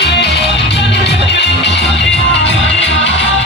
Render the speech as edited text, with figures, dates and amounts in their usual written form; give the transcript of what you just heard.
(no speech)